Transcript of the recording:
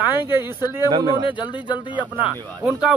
आएंगे, इसलिए उन्होंने जल्दी जल्दी अपना उनका।